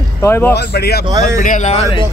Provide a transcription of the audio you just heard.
Toy box. बहुत बढ़िया, बहुत बढ़िया लगा।